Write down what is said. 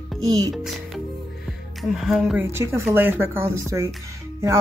Eat. I'm hungry. Chicken-fil-A is right across the street. And I